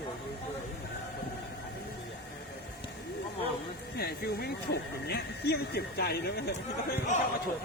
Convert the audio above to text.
เนี่ยฟิวแม่งฉกอย่างเงี้ยเฮียมันเจ็บใจนะเว้ยแม่งชอบมาฉก